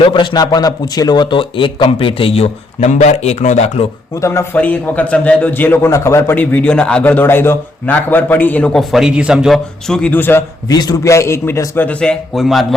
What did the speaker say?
પ્રશ્ન આપણને પૂછેલો હતો એક કમ્પ્લીટ થઈ ગયો. નંબર 1નો દાખલો હું તમને ફરી એક વખત સમજાવી દઉં. જે લોકોને ખબર પડી, વિડીયોને આગળ દોડાવી દો. ના ખબર પડી એ લોકો ફરીથી સમજો. શું કીધું છે? 20 રૂપિયા 1 મીટર સ્ક્વેર થશે, કોઈ.